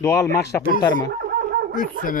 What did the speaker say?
Doğal malçla kurtar mı? 3 sene.